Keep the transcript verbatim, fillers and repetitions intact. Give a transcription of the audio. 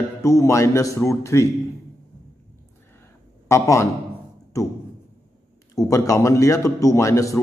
Two minus root three upon two, ऊपर common लिया तो to minus root.